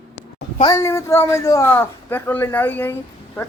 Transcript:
Finally મિત્રો, અમે જો આ પેટ્રોલ લઈને આવી ગયા.